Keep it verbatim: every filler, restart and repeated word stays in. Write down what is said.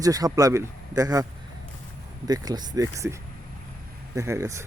যে শাপলা বিল দেখা দেখলাম, দেখছি, দেখা গেছে।